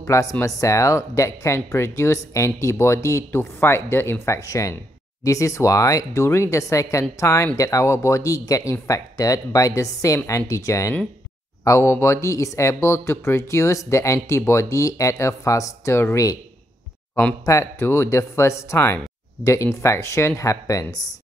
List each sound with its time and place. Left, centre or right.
0.0 s speech: left
4.4 s a woman's voice: left
17.5 s speech: left